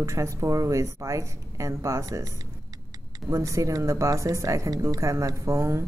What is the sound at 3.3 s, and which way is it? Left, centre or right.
Speech, right.